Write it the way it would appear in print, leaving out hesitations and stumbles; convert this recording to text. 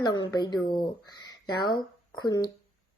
ลงไปดู แล้วคุณ